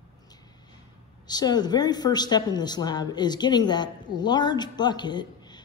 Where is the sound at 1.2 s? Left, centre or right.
Centre.